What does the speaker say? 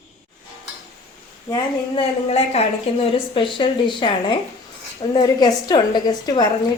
ഞാൻ ഇന്ന് നിങ്ങളെ കാണിക്കുന്ന ഒരു സ്പെഷ്യൽ ഡിഷാണ്. ഇന്നൊരു ഗസ്റ്റുണ്ട്. ഗസ്റ്റ്.